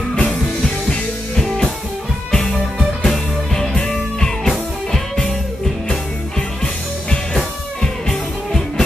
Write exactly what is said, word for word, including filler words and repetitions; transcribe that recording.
(no speech)